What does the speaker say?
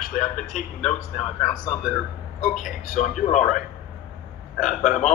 I've been taking notes now. I found some that are okay, so I'm doing all right. But I'm